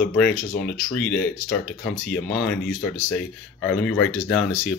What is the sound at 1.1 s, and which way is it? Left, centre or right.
Speech, left.